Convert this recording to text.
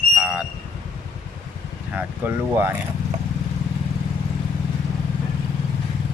ถาด ก็รั่วเนี่ยครับ